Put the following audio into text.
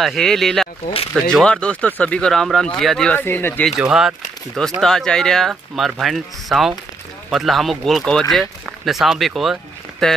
हे लीला। तो जोहार दोस्तों, सभी को राम राम, जय आदिवासी ने जय जोहार। दोस्तों आज आई रहा मार भाई साव, मतलब हम गोल कवच ने साव भी कव। ते।